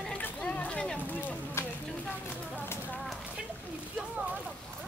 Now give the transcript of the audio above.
핸드폰 화면이 안 보일 정도로 액정이 핸드폰이 튀었어.